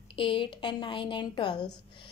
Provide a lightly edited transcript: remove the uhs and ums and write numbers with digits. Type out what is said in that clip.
8 and 9 and 12.